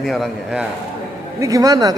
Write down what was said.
Ini orangnya ya. Ini gimana?